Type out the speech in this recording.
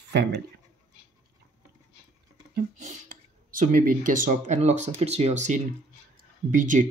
family. Okay. So maybe in case of analog circuits, you have seen BJT.